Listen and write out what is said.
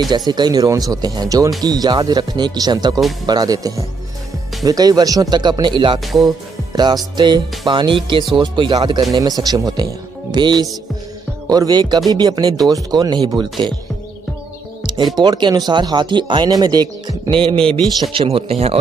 जैसे कई न्यूरॉन्स होते हैं जो उनकी याद रखने की क्षमता को बढ़ा देते हैं। वे कई वर्षों तक अपने इलाकों, रास्ते, पानी के सोर्स को याद करने में सक्षम होते हैं। वे कभी भी अपने दोस्त को नहीं भूलते। रिपोर्ट के अनुसार हाथी आईने में देखने में भी सक्षम होते हैं।